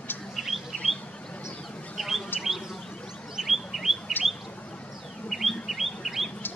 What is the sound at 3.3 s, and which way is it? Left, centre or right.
Chirp, centre.